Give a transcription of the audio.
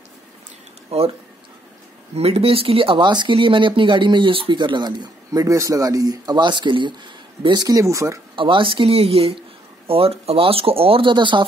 और mid base के लिए, आवाज़ के लिए मैंने अपनी गाड़ी में ये स्पीकर लगा लिया, मिड बेस लगा ली आवाज़ के लिए, बेस के लिए वूफर, आवाज़ के लिए ये, और आवाज़ को और ज़्यादा साफ।